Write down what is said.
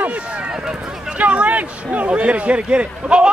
Let's go, Rich! Oh, get it, get it, get it.